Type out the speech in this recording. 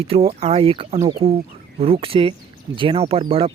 મિત્રો, આ એક અનોખું વૃક્ષ છે જેના ઉપર બરફ.